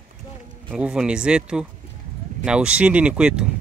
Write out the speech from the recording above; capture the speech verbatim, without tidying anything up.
Nguvu ni zetu na ushindi ni kwetu.